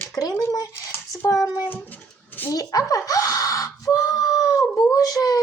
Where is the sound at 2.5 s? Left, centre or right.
Left.